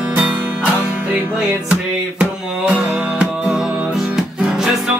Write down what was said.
Am trei băieței frumoși și sunt.